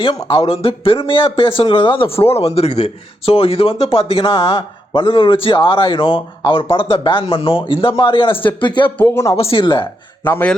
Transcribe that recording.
அவர் வந்து பெருமையாக பேசணுங்கிறது தான் அந்த ஃப்ளோவில் வந்திருக்குது. ஸோ இது வந்து பார்த்தீங்கன்னா வல்லுநர் வச்சு ஆராயணும், அவர் படத்தை பேன் பண்ணணும், இந்த மாதிரியான ஸ்டெப்புக்கே போகணும்னு அவசியம் இல்லை. நம்ம.